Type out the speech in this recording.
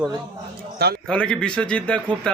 তাহলে কি বিশ্বজিৎ দা খুব